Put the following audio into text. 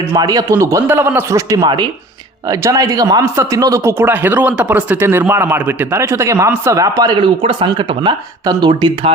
ಮಾಡಿ ಅಥವಾ ಒಂದು ಗೊಂದಲವನ್ನು ಸೃಷ್ಟಿ ಮಾಡಿ ಜನ ಇದೀಗ ಮಾಂಸ ತಿನ್ನೋದಕ್ಕೂ ಕೂಡ ಹೆದರುವಂಥ ಪರಿಸ್ಥಿತಿ ನಿರ್ಮಾಣ ಮಾಡಿಬಿಟ್ಟಿದ್ದಾರೆ. ಜೊತೆಗೆ ಮಾಂಸ ವ್ಯಾಪಾರಿಗಳಿಗೂ ಕೂಡ ಸಂಕಟವನ್ನು ತಂದೊಡ್ಡಿದ್ದಾರೆ.